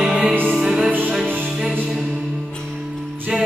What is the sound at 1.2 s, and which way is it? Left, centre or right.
Music, right.